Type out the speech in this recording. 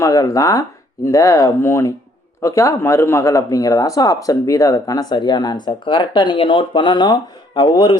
தான் இந்த மோனி. ஓகே, மருமகள் அப்படிங்கிறதா. So option B தான் அதற்கான சரியான ஆன்சர். கரெக்டாக நீங்கள் நோட் பண்ணணும். ஒவ்வொரு.